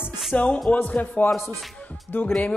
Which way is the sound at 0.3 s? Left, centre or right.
Left.